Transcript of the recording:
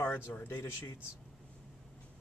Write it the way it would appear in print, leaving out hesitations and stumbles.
Cards or our data sheets.